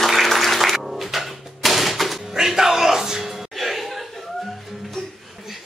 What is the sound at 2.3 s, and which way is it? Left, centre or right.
Music, centre.